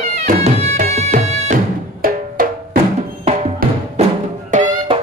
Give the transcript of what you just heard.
(no speech)